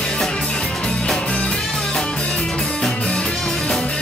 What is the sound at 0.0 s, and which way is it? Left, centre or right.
Music, centre.